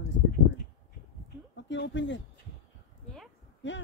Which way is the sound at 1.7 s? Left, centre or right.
Left.